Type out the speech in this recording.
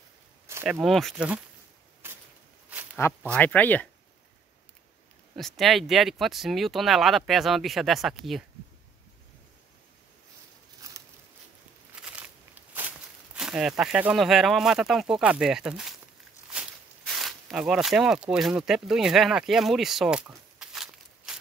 É monstro, viu? Rapaz, pra aí. Você tem a ideia de quantos mil toneladas pesa uma bicha dessa aqui? É, tá chegando o verão, a mata tá um pouco aberta. Agora tem uma coisa, no tempo do inverno aqui é muriçoca.